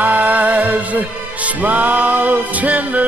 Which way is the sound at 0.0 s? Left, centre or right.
Right.